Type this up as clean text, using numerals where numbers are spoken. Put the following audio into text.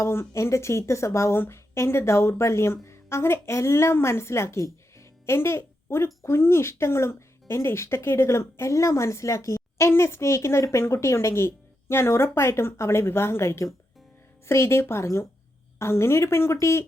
എന്റെ ചീത്ത സ്വഭാവവും എന്റെ ദൗർബല്യം അങ്ങനെ എല്ലാം മനസ്സിലാക്കി, എന്റെ ഒരു കുഞ്ഞിഷ്ടങ്ങളും എന്റെ ഇഷ്ടക്കേടുകളും എല്ലാം മനസ്സിലാക്കി എന്നെ സ്നേഹിക്കുന്ന ഒരു പെൺകുട്ടിയുണ്ടെങ്കിൽ ഞാൻ ഉറപ്പായിട്ടും അവളെ വിവാഹം കഴിക്കും, ശ്രീദേവ് പറഞ്ഞു. അങ്ങനെയൊരു പെൺകുട്ടി